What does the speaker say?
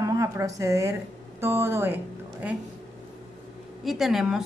Vamos a proceder todo esto, ¿eh? Y tenemos.